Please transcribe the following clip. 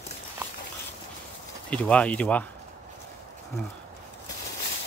이리 와, 이리 와.